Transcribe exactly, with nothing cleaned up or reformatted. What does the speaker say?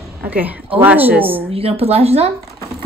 Okay, lashes. Oh, you gonna put lashes on?